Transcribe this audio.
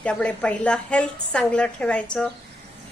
त्यामुळे पहिलं हेल्थ चांगलं ठेवायचं.